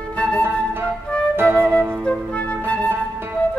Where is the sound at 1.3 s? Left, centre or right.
Right.